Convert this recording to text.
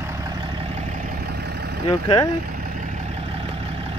You okay?